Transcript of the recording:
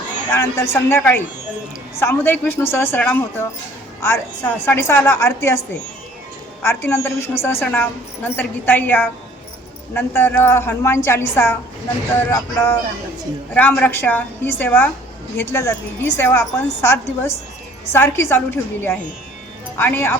त्यानंतर संध्याकाळी सामुदायिक विष्णू सहस्रनाम होतं. 6:30ला आरती असते. आरतीनंतर विष्णू सहस्रनाम, नंतर गीताई याग, नंतर हनुमान चालिसा, नंतर आपलं रामरक्षा ही सेवा घेतल्या जाते. ही सेवा आपण 7 दिवस सारखी चालू ठेवलेली आहे आणि.